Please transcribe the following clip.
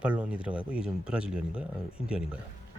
Abalone이 들어가고 이게 좀 Brazilian인가요? Indian인가요?